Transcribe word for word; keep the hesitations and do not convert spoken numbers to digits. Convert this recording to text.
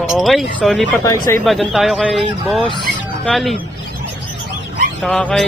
Okay, so lipat tayo sa iba. Doon tayo kay Boss Khalid. Tsaka kay